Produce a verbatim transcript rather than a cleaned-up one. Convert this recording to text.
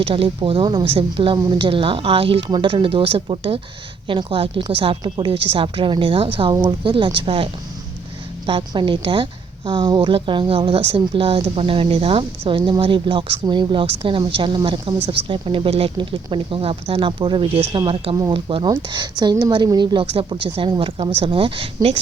செஞ்சுட்டாலே போதும், நம்ம சிம்பிளாக முடிஞ்சிடலாம். ஆகிலுக்கு மட்டும் ரெண்டு தோசை போட்டு எனக்கும் ஆகிலுக்கும் சாப்பிட்டு பொடி வச்சு சாப்பிட்ற வேண்டியதான். ஸோ அவங்களுக்கு lunch back back பண்ணிட்டேன். உருளைக்கிழங்கு அவ்வளோதான், சிம்பிளாக இது பண்ண வேண்டியதான். ஸோ இந்த மாதிரி வ்ளாக்ஸ்க்கு, மினி வ்ளாக்ஸ்க்கு நம்ம சேனலை மறக்காமல் சப்ஸ்கிரைப் பண்ணி பெல் ஐக்கனையும் கிளிக் பண்ணிக்கோங்க. அப்போ தான் நான் போடுற வீடியோஸ்லாம் மறக்காமல் உங்களுக்கு வரும். ஸோ இந்த மாதிரி மினி வ்ளாக்ஸ்லாம் பிடிச்சிருந்தா எனக்கு மறக்காமல் சொல்லுங்கள். நெக்ஸ்ட்.